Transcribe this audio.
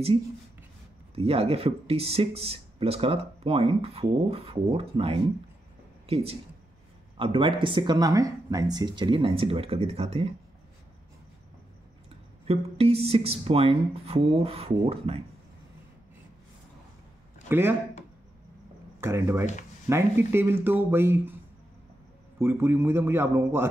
तो ये आ गया 56 प्लस करा तो 0.449 kg। अब डिवाइड किससे करना हमें, 9 से। चलिए 9 से डिवाइड करके दिखाते हैं। 56.449 क्लियर करें डिवाइड। 9 की टेबल तो भाई पूरी पूरी उम्मीद है मुझे आप लोगों को।